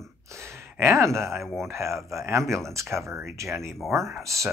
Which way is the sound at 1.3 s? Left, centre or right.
Centre.